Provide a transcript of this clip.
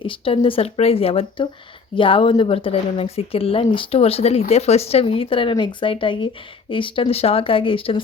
ಇಷ್ಟೊಂದು ಸರ್ಪ್ರೈಸ್ ಯಾವತ್ತೂ ಯಾವ ಒಂದು ಬರ್ತಡೇಲೂ ನಂಗೆ ಸಿಕ್ಕಿರಲಿಲ್ಲ. ಇಷ್ಟು ವರ್ಷದಲ್ಲಿ ಇದೇ ಫಸ್ಟ್ ಟೈಮ್ ಈ ಥರ ನಾನು ಎಕ್ಸೈಟ್ ಆಗಿ, ಇಷ್ಟೊಂದು ಶಾಕ್ ಆಗಿ, ಇಷ್ಟೊಂದು.